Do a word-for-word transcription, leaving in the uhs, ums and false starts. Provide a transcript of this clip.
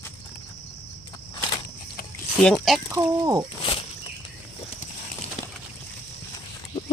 เสียงเอ็กโค